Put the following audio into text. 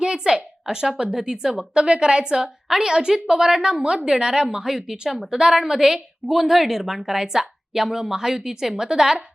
घ्यायचंय अशा पद्धतीचं वक्तव्य करायचं आणि अजित पवारांना मत देणाऱ्या महायुतीच्या मतदारांमध्ये गोंधळ निर्माण करायचा. यामुळे महायुतीचे मतदार